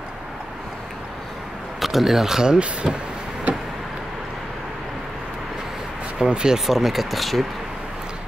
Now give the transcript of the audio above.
انتقل إلى الخلف. طبعا فيها الفورميكا التخشيب.